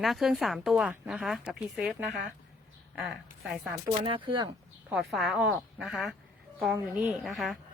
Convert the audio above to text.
หน้าเครื่อง 3 ตัวนะคะ กับ P-Safe นะคะ ใส่ 3 ตัวหน้าเครื่อง ถอดฝาออกนะคะ กองอยู่นี่นะคะ